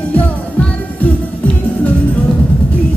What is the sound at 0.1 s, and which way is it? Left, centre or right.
Music, left.